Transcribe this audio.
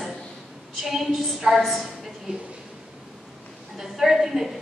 Change starts with you. And the third thing that you